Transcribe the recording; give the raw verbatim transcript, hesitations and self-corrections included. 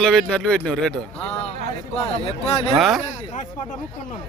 పెట్టినట్లు పెట్టినావు రేటు. ఆ?